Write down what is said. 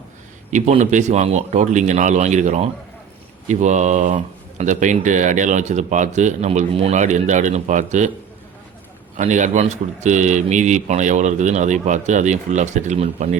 இப்போ ஒன்று பேசி வாங்குவோம். டோட்டல் இங்கே 4 வாங்கியிருக்கிறோம். இப்போது அந்த பெயிண்ட்டு அடையாளம் வச்சதை பார்த்து நம்மளுக்கு 3 ஆடு எந்த ஆடுன்னு பார்த்து அன்றைக்கி அட்வான்ஸ் கொடுத்து மீதி பணம் எவ்வளோ இருக்குதுன்னு அதையும் பார்த்து அதையும் ஃபுல்லாக செட்டில்மெண்ட் பண்ணி.